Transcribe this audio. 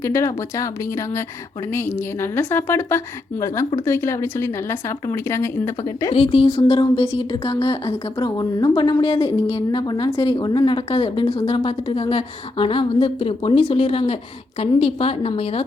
கிண்டலாக போச்சா அப்படிங்கிறாங்க. உடனே இங்கே நல்ல சாப்பாடுப்பா, உங்களுக்கெல்லாம் கொடுத்து வைக்கல அப்படின்னு சொல்லி நல்லா சாப்பிட்டு முடிக்கிறாங்க. இந்த பக்கத்து பிரீத்தியும் சுந்தரமும் பேசிக்கிட்டு இருக்காங்க. அதுக்கப்புறம் ஒன்றும் பண்ண முடியாது, நீங்கள் என்ன பண்ணாலும் சரி ஒன்றும் நடக்காது அப்படின்னு சுந்தரம் பார்த்துட்டு இருக்காங்க. ஆனால் வந்து பொன்னி சொல்லிடுறாங்க, கண்டிப்பாக நம்ம ஏதாவது